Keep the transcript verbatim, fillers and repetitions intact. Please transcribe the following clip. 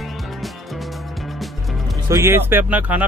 तो ये इस पे अपना खाना।